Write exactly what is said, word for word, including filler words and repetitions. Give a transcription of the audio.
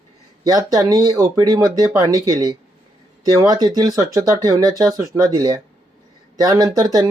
यात त्यांनी ओपीडीमध्ये पाहणी केली, तेव्हा तेथील स्वच्छता ठेवण्याच्या सूचना दिल्या. त्यानंतर त्यांनी.